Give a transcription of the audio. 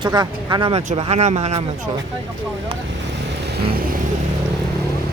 줘가 하나만 줘봐. 하나만 줘봐. 응.